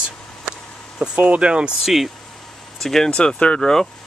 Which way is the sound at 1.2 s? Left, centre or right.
Right.